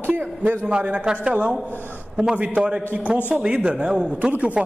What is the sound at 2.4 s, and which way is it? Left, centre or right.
Speech, right.